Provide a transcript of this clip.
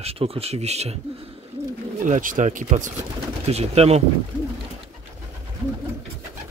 Sztuk oczywiście. Leci ta ekipa co tydzień temu.